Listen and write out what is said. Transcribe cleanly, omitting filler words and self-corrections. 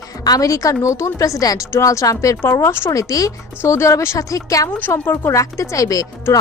আমেরিকার নতুন president Donald ট্রাম্পের পররাষ্ট্রনীতি, সৌদি আরবের সাথে কেমন সম্পর্ক রাখতে চাইবে ডোনাল্ড।